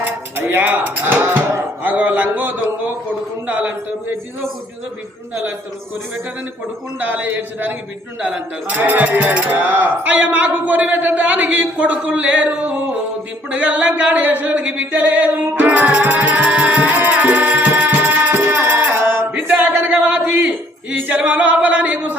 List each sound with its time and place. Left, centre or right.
0.0 s speech: right
7.0 s speech: right
13.5 s a sound: centre
19.3 s music: right
21.1 s singing: centre